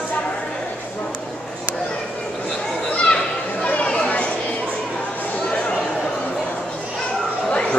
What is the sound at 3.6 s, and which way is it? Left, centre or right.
Chatter, left.